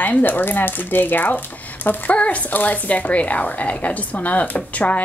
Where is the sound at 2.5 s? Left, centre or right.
Left.